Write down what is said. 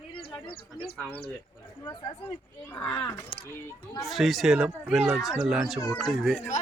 శ్రీశైలం వెళ్ళాల్సిన లాంచ్ బోట్లు ఇవే.